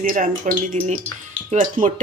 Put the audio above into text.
ಅಂದ್ಕೊಂಡಿದ್ದೀನಿ. ಇವತ್ತು ಮೊಟ್ಟೆ.